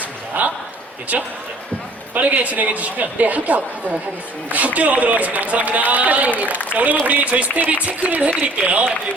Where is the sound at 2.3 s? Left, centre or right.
Right.